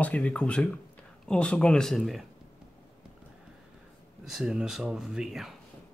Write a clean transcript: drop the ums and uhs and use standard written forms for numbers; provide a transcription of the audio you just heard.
Skriver vi cos u. Och så gånger sin v. Sinus av v.